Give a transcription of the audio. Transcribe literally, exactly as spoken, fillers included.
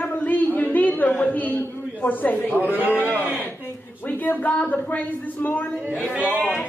Never leave you, neither would he forsake you. Hallelujah. We give God the praise this morning. Amen.